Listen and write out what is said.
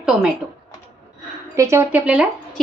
Tomato. त्याच्यावरती आपल्याला.